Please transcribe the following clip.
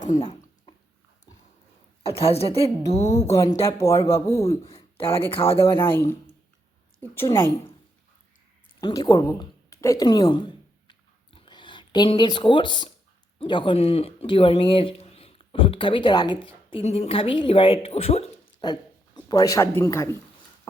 না। আর থার্সডেতে 2 ঘন্টা পর বাবু, তার আগে খাওয়া দাওয়া নাই, কিচ্ছু নাই। আমি কী করবো? এটাই তো নিয়ম। 10 ডেজ কোর্স। যখন ডিওয়ার্মিংয়ের ওষুধ খাবি, তার আগে 3 দিন খাবি লিভারের ওষুধ, তার পরে 7 দিন খাবি।